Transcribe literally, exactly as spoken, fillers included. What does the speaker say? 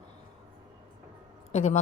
ఇది.